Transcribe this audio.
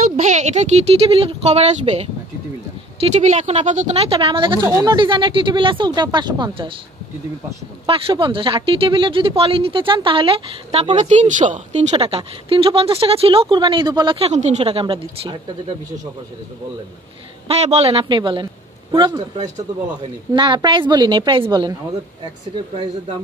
ভাইয়া এটা কি টি টেবিল কভার আসবে? টি টেবিল এখন আপাতত নাই, তবে আমাদের কাছে অন্য ডিজাইনের টি টেবিল আছে, ওটা 550। টি টেবিল 550। 550। আর টি টেবিলের যদি পলি নিতে চান তাহলে তারপরে 300 টাকা। 350 টাকা ছিল কুরবানি ঈদ উপলক্ষে, এখন 300 টাকা আমরা দিচ্ছি। আরেকটা যেটা বিশেষ অফার সেটা তো বললেন না। ভাইয়া বলেন, আপনি বলেন। পুরো প্রাইসটা তো বলা হয়নি। না না, প্রাইস বলি নাই, প্রাইস বলেন। আমাদের এক সেটের প্রাইসের দাম।